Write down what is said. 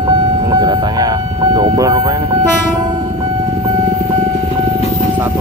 Ini keretanya double rupanya nih. Satu.